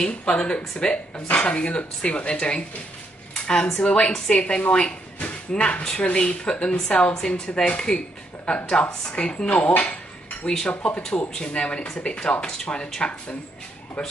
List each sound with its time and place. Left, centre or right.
0.0 s speech: centre
3.3 s a sound: centre
3.8 s speech: left
7.2 s speech: centre
10.4 s speech: centre